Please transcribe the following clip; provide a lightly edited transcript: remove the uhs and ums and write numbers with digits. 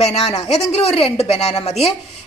Banana, ഏതെങ്കിലും ഒരു 2 banana മതിയേ.